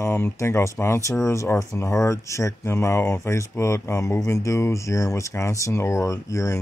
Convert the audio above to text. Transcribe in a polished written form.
Thank our sponsors, Art from the Heart. Check them out on Facebook. Moving Dudes, you're in Wisconsin or you're in